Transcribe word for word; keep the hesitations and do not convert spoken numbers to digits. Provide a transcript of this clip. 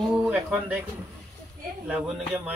এখন দেখ লাবণ্যকে।